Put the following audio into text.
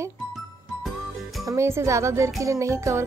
हमें इसे ज़्यादा देर के लिए नहीं कवर।